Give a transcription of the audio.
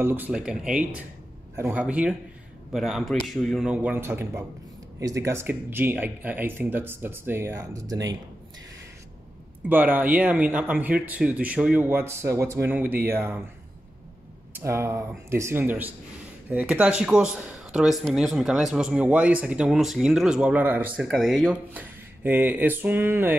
Looks like an 8. I don't have it here, but I'm pretty sure you know what I'm talking about. It's the gasket G. I think that's the name. But yeah, I mean, I'm here to show you what's going on with the cylinders. ¿Qué tal, chicos? Otra vez bienvenidos a mi canal, soy su amigo Wadis. Aquí tengo unos cilindros, les voy a hablar acerca de ellos. Es un